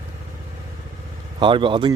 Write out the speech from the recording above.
Harbi adın.